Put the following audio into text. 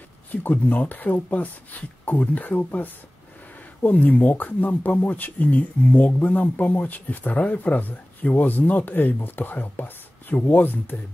He could not help us, he couldn't help us. Он не мог нам помочь и не мог бы нам помочь. И вторая фраза. He was not able to help us. He wasn't able.